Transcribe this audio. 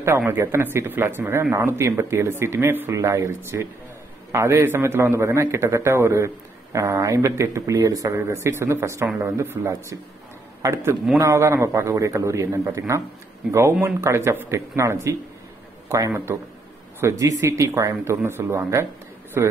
அவங்களுக்கு எத்தனை சீட்டு ஃபுல் ஆச்சுன்னு பார்த்தீங்கன்னா 487 சீட்டுமே ஃபுல் ஆயிருச்சு. அதே சமயத்தில் வந்து பார்த்தீங்கன்னா கிட்டத்தட்ட ஒரு 58.7% சீட்ஸ் வந்து ஃபர்ஸ்ட் ரவுண்டில் வந்து ஃபுல் ஆச்சு. அடுத்து மூணாவதாக நம்ம பார்க்கக்கூடிய கல்லூரி என்னன்னு பார்த்தீங்கன்னா government college of technology Coimbatore. So GCT கோயம்புத்தூர்னு சொல்லுவாங்க. ஸோ